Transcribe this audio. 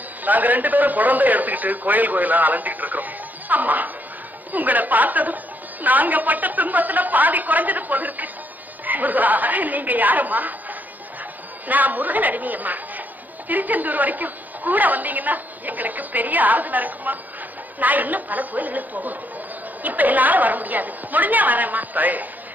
நாங்க ரெண்டு பேரும் குழந்தை எடுத்துக்கிட்டு கோயில் கோயிலா அலைஞ்சிக்கிட்டு இருக்கிறோம். அம்மா, உங்களை பார்த்ததும் நாங்க பட்ட துன்பத்துல பாதி குறைஞ்சது போல இருக்கு. நீங்க யாரம்மா? நான் முருகன் அடிமையம்மா. திருச்செந்தூர் வரைக்கும் கூட வந்தீங்கன்னா எங்களுக்கு பெரிய ஆறுதலா இருக்குமா. நான் இன்னும் பல கோயில்களுக்கு போகணும். இப்ப என்னால வர முடியாது. முடிஞ்சா வரேம்மா. தாயே.